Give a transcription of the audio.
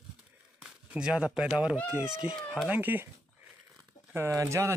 ज़्यादा पैदावार होती है इसकी। हालांकि ज़्यादा।